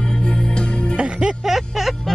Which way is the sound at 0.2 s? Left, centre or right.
Left.